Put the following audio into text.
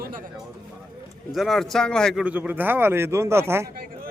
जनावर चांगला आहे कडूचं, बरं धावाला हे दोन दात आहे.